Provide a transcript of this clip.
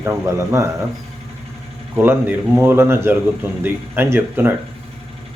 వలన కుల నిర్మూలన జరుగుతుంది అని చెప్తున్నాడు.